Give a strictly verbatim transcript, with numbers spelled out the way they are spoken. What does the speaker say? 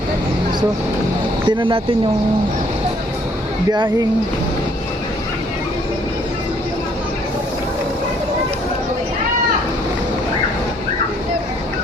So, tingnan natin yung biyaheng.